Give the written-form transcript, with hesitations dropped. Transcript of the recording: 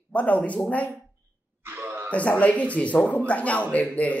Bắt đầu đi xuống đấy. Tại sao lấy cái chỉ số không cãi nhau để?